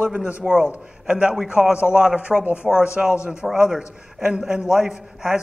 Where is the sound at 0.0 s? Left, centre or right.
Right.